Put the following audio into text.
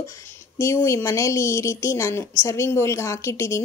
ನೀವು ಈ ಮನೆಯಲ್ಲಿ ಈ ರೀತಿ ನಾನು ಸರ್ವಿಂಗ್ ಬೌಲ್ಗೆ ಹಾಕಿಟ್ಟಿದ್ದೀನಿ.